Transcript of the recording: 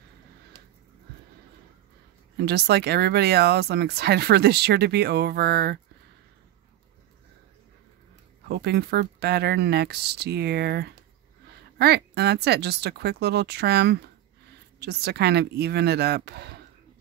And just like everybody else, I'm excited for this year to be over. Hoping for better next year. All right, and that's it. Just a quick little trim just to kind of even it up.